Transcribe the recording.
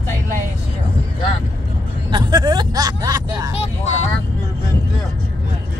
Last year. Got me. Go to hospital back there.